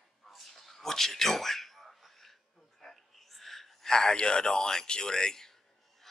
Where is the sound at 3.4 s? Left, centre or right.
Centre.